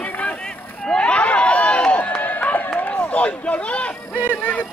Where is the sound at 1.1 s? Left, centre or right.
Left.